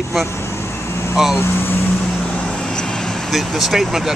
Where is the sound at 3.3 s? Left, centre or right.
Centre.